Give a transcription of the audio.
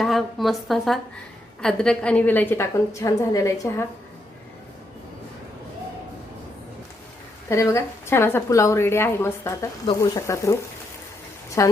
चहा मस्त असा अद्रक आणि विलायची टाकून छान झालेला आहे चहा. तर हे बघा, छान असा पुलाव रेडी आहे मस्त. आता बघू शकता तुम्ही छान.